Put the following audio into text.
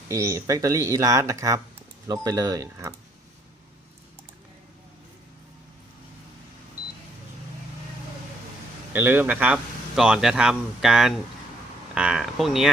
Factory Erase นะครับ ลบไปเลยนะครับ อย่าลืมนะครับ ก่อนจะทำการ พวกนี้